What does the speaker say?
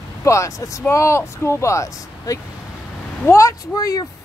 bus, a small school bus. Like, watch where you're